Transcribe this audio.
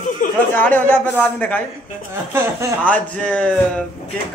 थोड़ा सा आड़े हो जाए, फिर बाद में दिखाई। आज केक।